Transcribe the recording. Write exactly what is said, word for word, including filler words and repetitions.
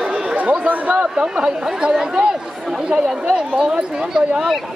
冇心急，等係等齊人先，等齊人先，望下自己隊友。